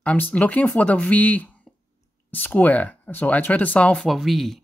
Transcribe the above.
I'm looking for the v square. So I try to solve for v.